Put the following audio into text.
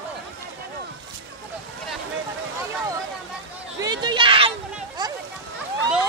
Video yan!